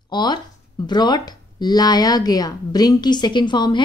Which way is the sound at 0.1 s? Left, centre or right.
Centre.